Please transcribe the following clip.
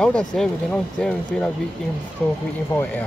Genau dasselbe Fehler wie in VR.